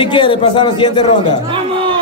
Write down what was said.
Si quiere pasar a la siguiente ronda.